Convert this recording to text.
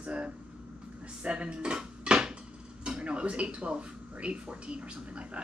A 7, or no, it was 8:12 or 8:14 or something like that.